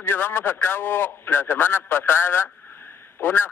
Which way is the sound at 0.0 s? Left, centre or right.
Left.